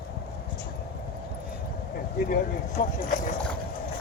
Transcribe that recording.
Evet, geliyor. Çok şey.